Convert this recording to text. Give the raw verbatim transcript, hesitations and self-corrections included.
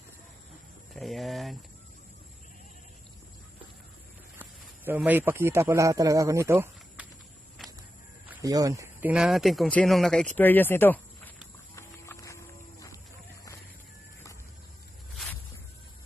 Ayan. So may pakita pala talaga ako nito. Ayun. Tingnan natin kung sinong naka-experience nito.